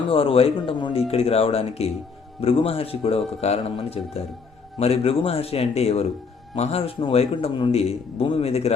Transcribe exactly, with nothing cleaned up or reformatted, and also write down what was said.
స్వామివారు వైకుంఠం నుండి ఇక్కడికి రావడానికి భృగు మహర్షి కూడా ఒక కారణం అని చెబుతారు. మరి భృగు మహర్షి అంటే ఎవరు? మహావిష్ణువు వైకుంఠం నుండి భూమి మీదకి.